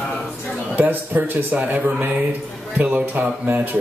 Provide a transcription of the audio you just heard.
Best purchase I ever made, pillow top mattress.